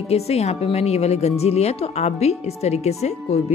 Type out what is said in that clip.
तरीके से यहाँ पे मैंने ये वाले गंजी लिया, तो आप भी इस तरीके से कोई भी।